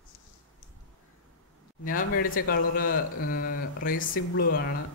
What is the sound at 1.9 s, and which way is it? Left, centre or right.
Speech, left.